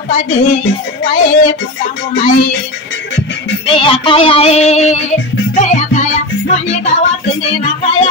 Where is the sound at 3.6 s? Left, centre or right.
Left.